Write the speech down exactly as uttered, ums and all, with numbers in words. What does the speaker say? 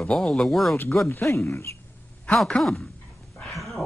Of all the world's good things. How come? How?